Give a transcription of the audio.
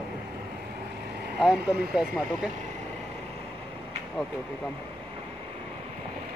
I am coming fast mart, okay? Okay, come.